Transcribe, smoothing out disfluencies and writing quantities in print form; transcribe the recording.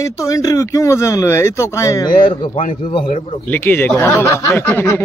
तो इंटरव्यू क्यों मजे में लो है? इतो काई है? नहर को पानी पीवा गड़बड़। लीकेज है को मामला।